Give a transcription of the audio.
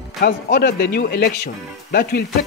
has ordered the new election that will take